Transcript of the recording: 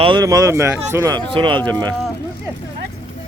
Alırım alırım ben. Sonra alacağım ben.